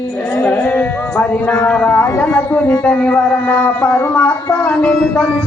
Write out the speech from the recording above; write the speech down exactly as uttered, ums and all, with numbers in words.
మరి నారాయణ దురిత నివారణ పరమాత్మ నిన్ను.